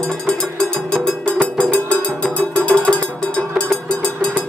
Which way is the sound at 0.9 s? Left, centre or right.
Centre.